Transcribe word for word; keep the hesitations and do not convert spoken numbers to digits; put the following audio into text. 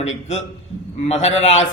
மணிக்கு மகர ராசி.